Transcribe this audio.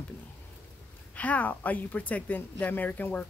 How are you protecting the American worker?